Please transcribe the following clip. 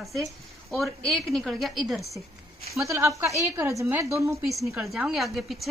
से और एक निकल गया इधर से, मतलब आपका एक रज में दोनों पीस निकल जाएंगे आगे पीछे।